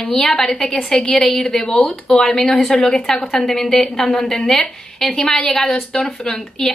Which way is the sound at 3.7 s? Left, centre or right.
Left.